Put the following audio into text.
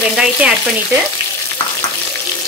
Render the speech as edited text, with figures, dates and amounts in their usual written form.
வெங்காயத்தையும் ஆட் பண்ணிவிட்டு.